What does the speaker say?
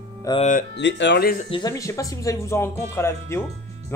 Alors les amis, je sais pas si vous allez vous en rendre compte à la vidéo, mais